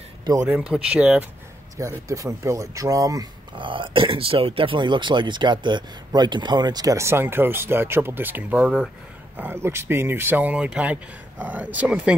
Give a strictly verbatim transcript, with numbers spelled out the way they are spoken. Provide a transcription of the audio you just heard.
Billet input shaft. It's got a different billet drum. Uh, so it definitely looks like it's got the right components. It's got a Suncoast uh, triple disc inverter. Uh, it looks to be a new solenoid pack. Uh, some of the things